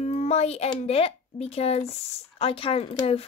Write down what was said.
Might end it because I can't go.